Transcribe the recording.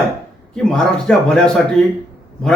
की महाराष्ट्राच्या भल्यासाठी.